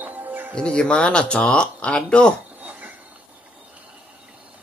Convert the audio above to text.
Ini gimana, Cok? Aduh.